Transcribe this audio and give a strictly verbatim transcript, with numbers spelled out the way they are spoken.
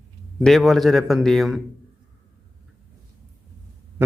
ഇതേപോലെ ചിലപ്പോൾ എന്ത് ചെയ്യും?